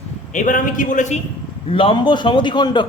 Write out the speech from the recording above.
এবার আমি কি বলেছি? লম্ব সমদ্বিখণ্ডক।